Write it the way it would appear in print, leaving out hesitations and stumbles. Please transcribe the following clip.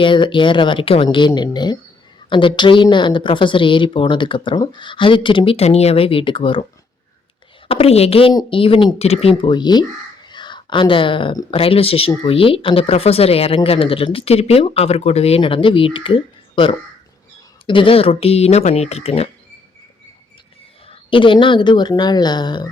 ஏறுற வரைக்கும் அங்கேயே நின்று, அந்த ட்ரெயினை அந்த ப்ரொஃபஸர் ஏறி போனதுக்கப்புறம் அது திரும்பி தனியாகவே வீட்டுக்கு வரும். அப்புறம் எகெயின் ஈவினிங் திருப்பியும் போய் அந்த ரயில்வே ஸ்டேஷன் போய் அந்த ப்ரொஃபஸர் இறங்கினதுலேருந்து திருப்பியும் அவர் கூடவே நடந்து வீட்டுக்கு வரும். இதுதான் ரொட்டீனாக பண்ணிகிட்ருக்குங்க. இது என்ன ஆகுது, ஒரு நாள்.